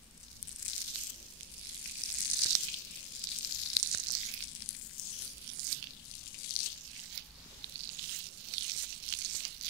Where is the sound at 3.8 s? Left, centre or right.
Right.